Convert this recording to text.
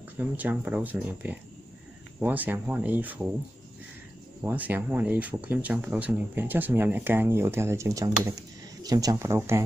ខ្ញុំចង់ប្ដូរសម្លៀកបំពាក់。我想换衣服。我想换衣服。ខ្ញុំចង់ប្ដូរសម្លៀកបំពាក់។ចុះសម្រាប់អ្នកការងារឧទាហរណ៍ថាយើងចង់និយាយថាខ្ញុំចង់ប្ដូរការ